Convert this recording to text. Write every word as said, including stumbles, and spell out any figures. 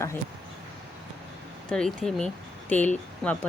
आहे. तर इथे मी तेल वापर.